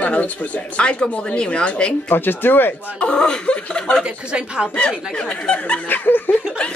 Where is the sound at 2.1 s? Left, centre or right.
Left.